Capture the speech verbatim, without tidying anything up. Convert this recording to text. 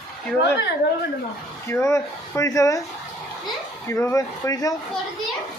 কিভাবে কিভাবে করিস হবে? কিভাবে করিস? করে দিয়ে।